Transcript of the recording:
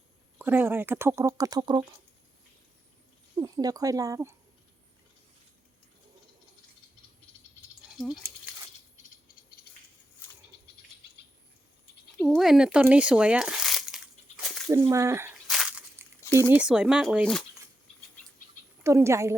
เขาเรียกอะไรกระทกรกกระทกรก เดี๋ยวค่อยล้าง อุ้ยอันนี้ต้นนี้สวยอะ ขึ้นมา ปีนี้สวยมากเลยนี่ ต้นใหญ่เลย